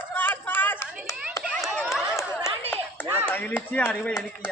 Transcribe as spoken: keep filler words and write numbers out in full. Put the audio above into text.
తగిలిచ్చి అడిగి వెనక్కి.